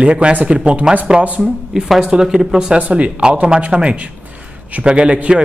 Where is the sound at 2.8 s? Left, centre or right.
Right.